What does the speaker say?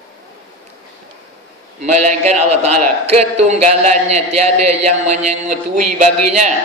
Melainkan Allah Ta'ala. Ketunggalannya tiada yang menyengutui baginya.